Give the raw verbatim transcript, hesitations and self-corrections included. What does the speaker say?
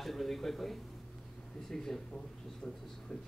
It really quickly. This example just lets us click.